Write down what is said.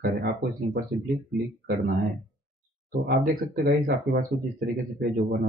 करें। आपको इस लिंक पर सिंपली क्लिक करना है। तो आप देख सकते हैं गाइस, आपके पास कुछ इस तरीके से पेज ओपन।